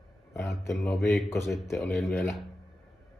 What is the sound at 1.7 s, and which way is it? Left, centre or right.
Speech, centre.